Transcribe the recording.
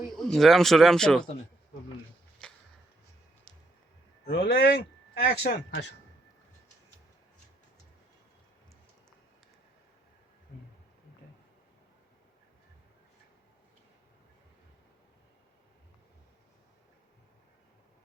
র্যামশো র্যামশো। Rolling action. আসো।